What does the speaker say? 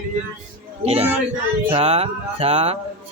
এটা সা সা।